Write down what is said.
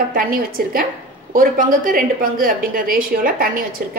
தண்ணி வச்சுருக்கேன். ஒரு பங்குக்கு 2 பங்கு அப்படிங்கிற ரேஷியோவில் தண்ணி வச்சுருக்கேன்.